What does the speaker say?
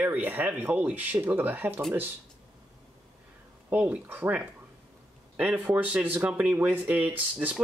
Very heavy. Holy shit, look at the heft on this. Holy crap. And of course, it is accompanied with its display.